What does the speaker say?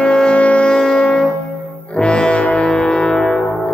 (no speech)